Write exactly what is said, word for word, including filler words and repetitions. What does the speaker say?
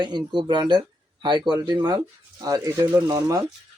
ইনকো ব্র্যান্ডের হাই কোয়ালিটির মাল। আর এটা হলো নর্মাল।